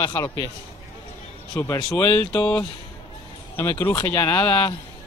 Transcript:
Deja los pies súper sueltos, no me cruje ya nada.